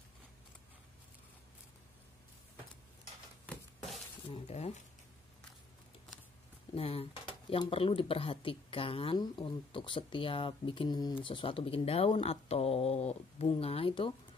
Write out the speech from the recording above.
Nah, yang perlu diperhatikan untuk setiap bikin sesuatu, bikin daun atau bunga itu,